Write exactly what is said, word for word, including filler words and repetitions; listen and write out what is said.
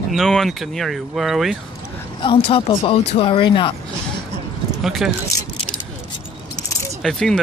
No one can hear you. Where are we? On top of O two Arena. Okay. I think that.